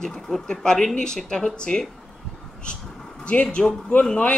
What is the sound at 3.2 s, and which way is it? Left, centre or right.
Speech, left.